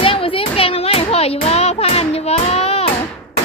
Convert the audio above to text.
ยังบ่ซิมแกงหน่อไม้ข่อยอยู่บ่ผ่านอยู่บ่?